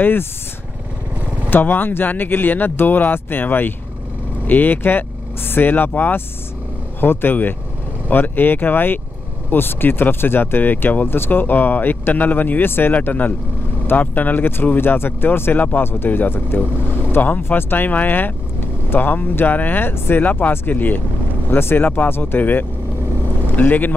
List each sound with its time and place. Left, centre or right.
0.0 s speech: left
1.5 s speech: left
15.5 s speech: left
15.8 s speech: left
20.2 s speech: left
21.5 s speech: left